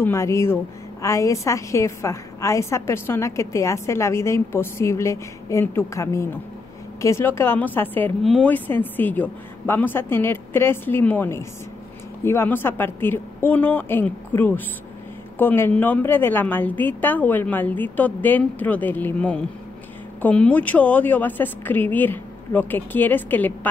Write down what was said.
Marido, a esa jefa, a esa persona que te hace la vida imposible en tu camino. ¿Qué es lo que vamos a hacer? Muy sencillo. Vamos a tener 3 limones y vamos a partir uno en cruz con el nombre de la maldita o el maldito dentro del limón. Con mucho odio vas a escribir lo que quieres que le pase.